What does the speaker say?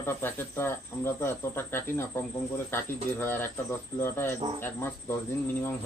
প্যাকেটটা আমরা তো এতটা কাটি না, কম কম করে কাটি বের হয়। আর একটা 10 কিলো আটা এক মাস 10 দিন মিনিমাম।